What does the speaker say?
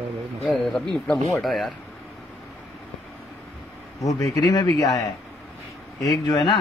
रबी अपना मुंह हटा यार। वो बेकरी में भी गया है एक जो है ना।